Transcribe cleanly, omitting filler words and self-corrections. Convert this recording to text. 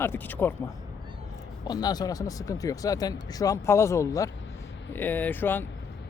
Artık hiç korkma. Ondan sonrasında sıkıntı yok. Zaten şu an palaz oldular. Şu an.